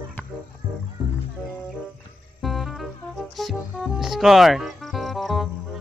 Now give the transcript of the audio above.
Score.